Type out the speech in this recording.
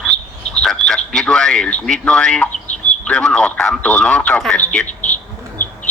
ตัดนิดไว้นิดหน่อย เพื่อมันออกสามตัวเนาะ 987